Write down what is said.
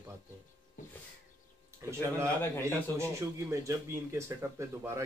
पाते हैं। इंशाल्लाह मेरी कोशिश होगी मैं जब भी इनके सेटअप पे दोबारा।